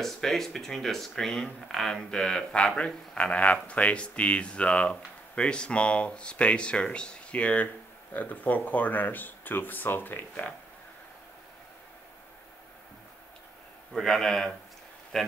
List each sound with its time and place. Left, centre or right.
0.0 s speech: centre; by 10.5 s left
13.9 s a man's voice: centre